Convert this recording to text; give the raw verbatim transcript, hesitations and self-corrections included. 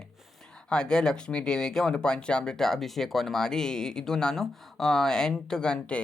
ಹಾಗೆ ಲಕ್ಷ್ಮೀ ದೇವಿಗೆ ಒಂದು ಪಂಚಾಮೃತ ಅಭಿಷೇಕವನ್ನು ಮಾಡಿ. ಇದು ನಾನು ಎಂಟು ಗಂಟೆ.